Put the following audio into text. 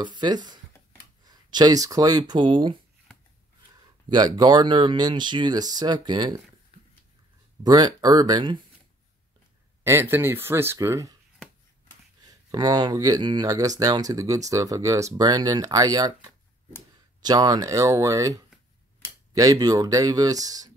Fifth. Chase Claypool. We got Gardner Minshew the second. Brent Urban. Anthony Frisker. Come on, we're getting, I guess, down to the good stuff, I guess. Brandon Aiyuk. John Elway. Gabriel Davis.